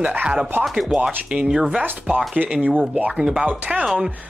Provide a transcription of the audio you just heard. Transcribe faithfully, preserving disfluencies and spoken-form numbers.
That had a pocket watch in your vest pocket and you were walking about town.